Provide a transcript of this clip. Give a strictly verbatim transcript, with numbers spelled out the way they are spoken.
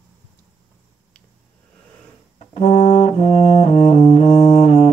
(no speech)